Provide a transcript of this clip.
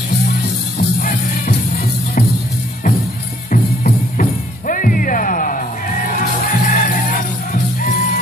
Hoia!